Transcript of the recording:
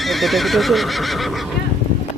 Beda-beda.